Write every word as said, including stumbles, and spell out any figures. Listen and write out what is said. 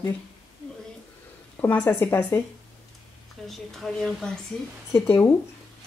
Oui. Comment ça s'est passé? Ça s'est très bien passé. C'était où?